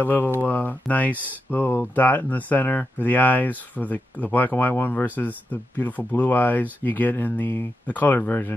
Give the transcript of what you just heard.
A little nice little dot in the center for the eyes for the black and white one versus the beautiful blue eyes you get in the colored version.